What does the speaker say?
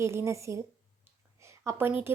गेली नसेल. आपण इथे.